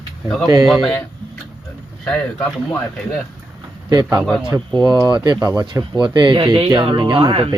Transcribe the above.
Tej pam vov chaw pua, tej pam vov chaw pua tej ces cia nws nyob nws rau pem.